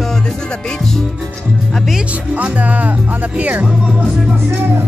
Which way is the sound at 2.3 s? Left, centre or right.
Right.